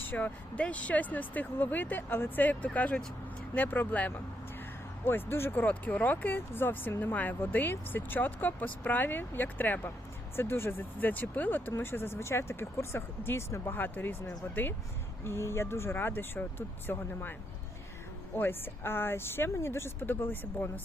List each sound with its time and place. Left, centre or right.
0.0 s speech: left
18.3 s speech: left